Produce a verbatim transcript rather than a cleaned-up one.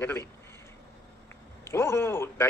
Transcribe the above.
நகுவே. ஓஹோ.